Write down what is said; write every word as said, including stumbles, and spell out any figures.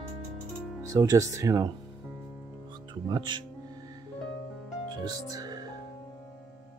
So just, you know, too much. Just.